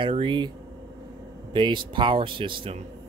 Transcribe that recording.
Battery-based power system.